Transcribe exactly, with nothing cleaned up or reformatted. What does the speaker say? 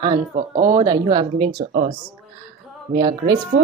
And for all that you have given to us. We are grateful.